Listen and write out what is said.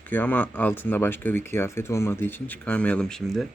Ama altında başka bir kıyafet olmadığı için çıkarmayalım şimdi.